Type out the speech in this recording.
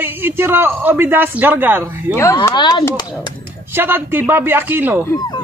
Ichiro Obidas Gargar. Yun. Shoutout kay Bobby Aquino.